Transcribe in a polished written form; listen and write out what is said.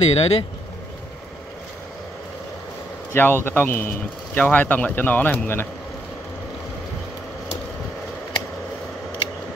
Để đấy đi. Treo cái tầng, treo hai tầng lại cho nó này mọi người này.